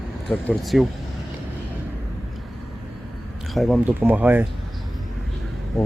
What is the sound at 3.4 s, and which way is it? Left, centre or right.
Speech, centre.